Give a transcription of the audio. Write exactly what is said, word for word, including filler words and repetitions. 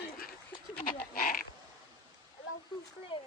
Long tu play.